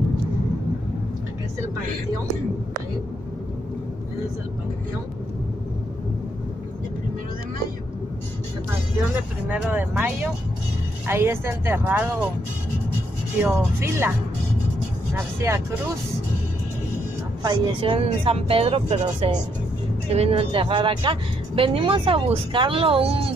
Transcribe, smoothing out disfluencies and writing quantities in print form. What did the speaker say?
Acá es el panteón. Ahí. Ese es el panteón de Primero de Mayo. El panteón de Primero de Mayo. Ahí está enterrado Teofila García Cruz. Falleció en San Pedro, pero se vino a enterrar acá. Venimos a buscarlo un